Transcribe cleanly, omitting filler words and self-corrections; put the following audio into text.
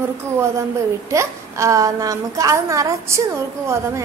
നുറുക്ക് ഗോതമ്പ് ഇട്ട് നമുക്ക് അത് നിറച്ച് നുറുക്ക് ഗോതമ്പ്.